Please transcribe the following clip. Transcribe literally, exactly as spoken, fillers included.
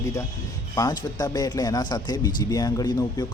દીધા. પાંચ વત્તા બે એટલે એના સાથે બીજી બે આંગળીનો ઉપયોગ.